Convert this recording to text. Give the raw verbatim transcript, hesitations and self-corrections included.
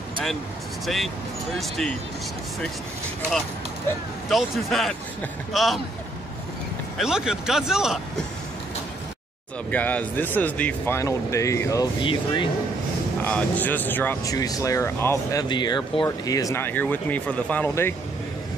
And stay thirsty or something. Uh, don't do that. Um, hey, look at Godzilla. What's up, guys? This is the final day of E three. I uh, just dropped Chewy Slayer off at the airport. He is not here with me for the final day.